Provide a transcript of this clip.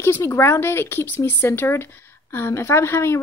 It keeps me grounded. It keeps me centered. If I'm having a